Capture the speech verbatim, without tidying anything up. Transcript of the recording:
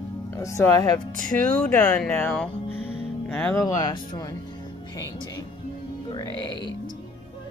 So I have two done now. Now the last one. Painting. Great.